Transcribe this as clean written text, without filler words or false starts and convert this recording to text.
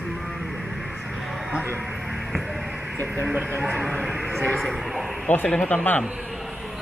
Hah? Iya. September tahun semalam. Sini sini. Oh, September tahun malam.